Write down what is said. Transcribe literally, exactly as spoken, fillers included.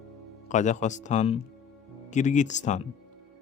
Kazakhstan, Kyrgyzstan.